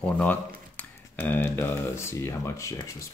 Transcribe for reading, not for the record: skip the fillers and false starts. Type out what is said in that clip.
or not, and see how much extra